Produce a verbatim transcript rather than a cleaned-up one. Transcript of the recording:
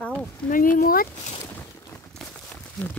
มันมีมด